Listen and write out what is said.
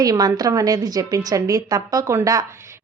ఈ మంత్రం అనేది జపించండి. తప్పకుండా.